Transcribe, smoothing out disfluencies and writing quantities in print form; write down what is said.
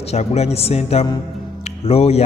Kyagulanyi Ssentamu, looya.